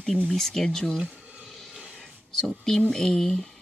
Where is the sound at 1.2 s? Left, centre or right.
Right.